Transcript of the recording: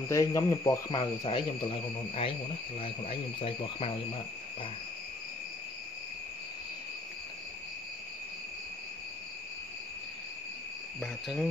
ទេខ្ញុំពណ៌ខ្មៅស្អីខ្ញុំតម្លើងខ្លួនឯងបងណាតម្លើងខ្លួនឯងខ្ញុំស្រែកពណ៌ខ្មៅខ្ញុំបាទបាទបាទអញ្ចឹង។